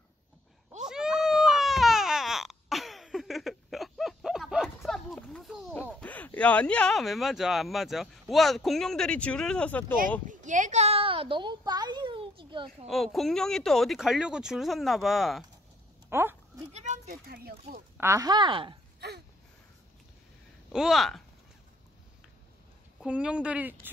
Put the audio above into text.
슈아! 나 맞을까 뭐 무서워. 야, 아니야. 왜 맞아? 안 맞아. 우와, 공룡들이 줄을 서서 또. 얘가 너무 빨리 움직여서. 어, 공룡이 또 어디 가려고 줄 섰나 봐. 어? 미끄럼틀 타려고. 아하. 우와. 공룡들이.